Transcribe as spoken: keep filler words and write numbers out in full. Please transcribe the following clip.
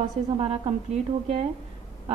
Process हमारा complete हो गया है।